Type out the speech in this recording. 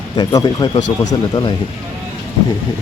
แต่ก็ไม่ค่อยประสบความสำเร็จเท่าไหร่